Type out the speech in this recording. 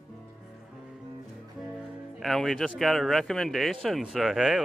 And we just got a recommendation, so hey,